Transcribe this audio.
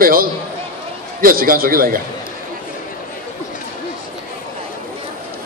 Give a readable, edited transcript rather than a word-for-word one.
備好，呢個時間屬於你嘅。